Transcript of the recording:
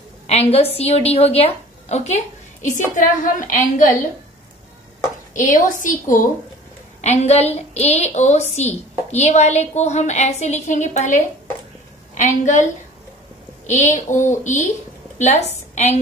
Angle COD हो गया। Okay, इसी तरह हम एंगल AOC को, एंगल AOC ये वाले को हम ऐसे लिखेंगे, पहले angle AOE plus.